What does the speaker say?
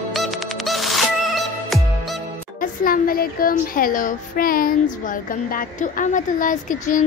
Assalamu alaikum, hello friends, welcome back to Amatullah's Kitchen.